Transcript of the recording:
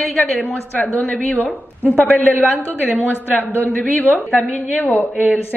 Médica que demuestra dónde vivo, un papel del banco que demuestra dónde vivo. También llevo el